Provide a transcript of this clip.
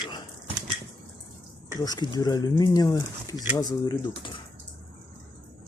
Трошки дюралюмінієве, якийсь газовий редуктор.